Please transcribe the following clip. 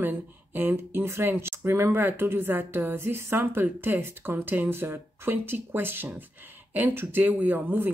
And in French. Remember, I told you that this sample test contains 20 questions, and today we are moving.